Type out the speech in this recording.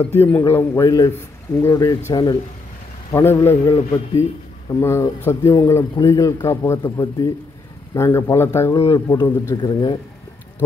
Sathyamangalam wild life உங்களுடைய channel வனவிலங்குகளை பற்றி, நம்ம சத்தியமங்கலம் புலிகள் காப்பகத்தை பற்றி நாங்கள் பல தகவல்கள் போட்டு வந்துட்டுருக்குறோங்க.